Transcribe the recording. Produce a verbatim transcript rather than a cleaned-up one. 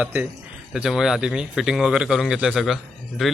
जाते, त्याच्यामुळे आधी मी फिटिंग वगैरे करून घेतलं आहे सगळं. ड्रिल.